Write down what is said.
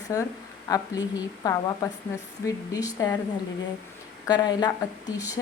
Sir आपली ही पावापासून sweet dish तयार झालेली आहे. करायला अतिशय.